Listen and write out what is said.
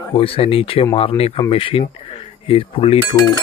वैसा नीचे मारने का मशीन, ये पुल्ली थ्रू।